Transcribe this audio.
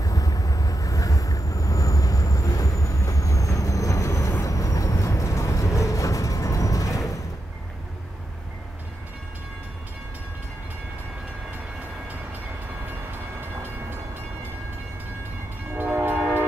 (no speech)